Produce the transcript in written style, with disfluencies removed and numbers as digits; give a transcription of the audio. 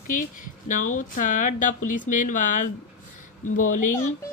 Okay, now third, the policeman was bowling.